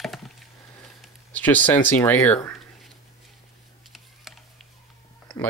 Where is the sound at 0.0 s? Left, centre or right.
Centre.